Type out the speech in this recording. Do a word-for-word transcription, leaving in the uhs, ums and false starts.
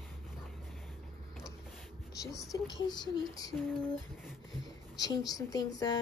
Just in case you need to change some things up.